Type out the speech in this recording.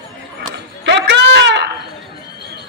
తొక్కు.